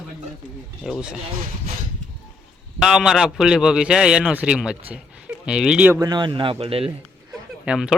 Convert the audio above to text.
એવું છે. આ અમારા ફૂલી ભાભી છે, એનું શ્રીમત છે. એ વિડીયો બનાવવાનું ના પડે લે એમ.